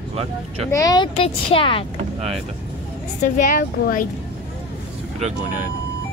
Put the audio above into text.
Лак, Чак. Да, это Чак. А это? Супер огонь. Супер огонь, а это?